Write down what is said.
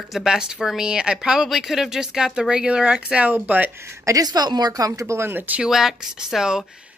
The best for me. I probably could have just got the regular XL, but I just felt more comfortable in the 2X, so